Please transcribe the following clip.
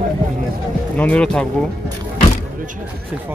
Номеро табгу. Телефон.